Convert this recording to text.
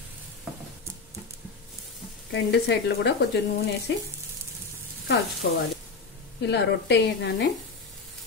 రెండు సైడ్లు కూడా కొంచెం నూనె వేసి కాల్చుకోవాలి. ఇలా రొట్టె వేయగానే.